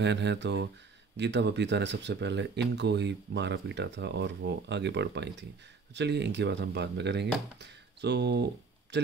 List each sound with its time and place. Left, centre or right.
0.0 s speech: right